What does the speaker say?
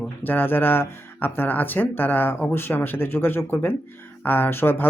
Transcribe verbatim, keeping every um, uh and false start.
যারা যারা আপনারা আছেন তারা অবশ্যই আমার সাথে যোগাযোগ করবেন। আর সবাই ভালো।